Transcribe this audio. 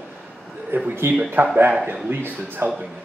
If we keep it cut back, at least it's helping it.